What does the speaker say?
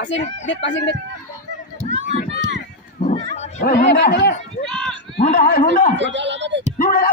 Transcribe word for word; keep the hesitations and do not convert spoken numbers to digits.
Passing, dit, passing, dit. Hei, Bunda. Bunda, hai Bunda. Bunda.